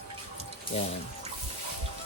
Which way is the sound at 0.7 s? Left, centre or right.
Centre.